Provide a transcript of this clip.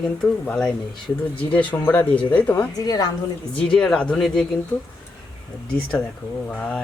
কিন্তু বালাই নেই, শুধু জিরে সোমবারা দিয়েছো তাই তো মা? জিরে রাঁধুনি দিয়েছি। জিরে আর রাঁধুনি দিয়ে কিন্তু ডিশটা দেখো, ও ভাই।